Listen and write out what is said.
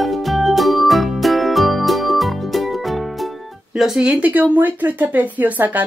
Lo siguiente que os muestro es esta preciosa